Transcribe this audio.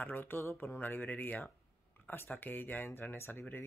Todo por una librería hasta que ella entra en esa librería.